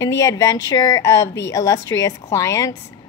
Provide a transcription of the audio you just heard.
In the adventure of the illustrious client,